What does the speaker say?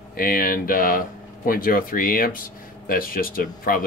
And 0.03 amps. That's just probably